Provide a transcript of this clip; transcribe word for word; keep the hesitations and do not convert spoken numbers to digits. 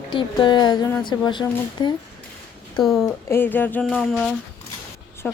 ইফতারের আয়োজন আছে বাসার মধ্যে, তো এই যার জন্য আমরা।